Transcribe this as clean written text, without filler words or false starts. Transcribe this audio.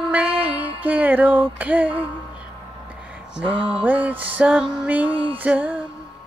Make it okay. There is some reason.